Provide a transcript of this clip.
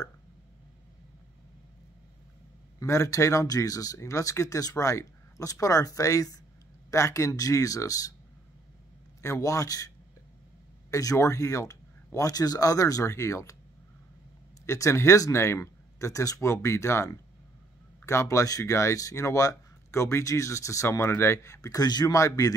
Meditate on Jesus. And let's get this right. Let's put our faith back in Jesus and watch as you're healed. Watch as others are healed. It's in His name that this will be done. God bless you guys. You know what? Go be Jesus to someone today, because you might be the